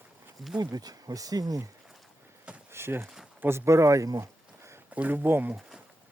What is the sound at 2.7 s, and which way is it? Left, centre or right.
Speech, right.